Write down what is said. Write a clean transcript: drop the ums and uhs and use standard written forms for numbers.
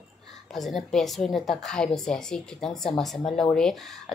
ꯐꯖꯅ ꯄꯦꯁ ꯑꯣꯏꯅ ꯇꯛꯈꯥꯏꯕꯁꯦ, ꯁꯤ ꯈꯤꯇꯪ ꯆꯥꯃꯁ ꯑꯃ ꯂꯧꯔꯦ꯫